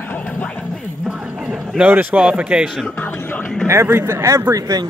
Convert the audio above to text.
No disqualification. Everything.